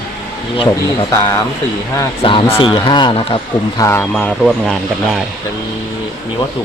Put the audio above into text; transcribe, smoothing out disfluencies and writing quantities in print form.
มีวันที่ ชมนะครับ 3 4 5 3 4 5นะครับ กุมภามาร่วมงานกันได้ จะมีวัตถุ